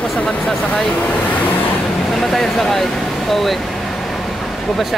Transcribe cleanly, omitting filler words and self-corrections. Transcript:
Kung saan kami sasakay. Saan ba tayo sasakay? Pauwi. Baba siya.